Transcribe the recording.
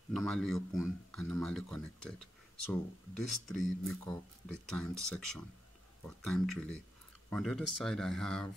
Normally open and normally connected. So these three make up the timed section or timed relay. On the other side, I have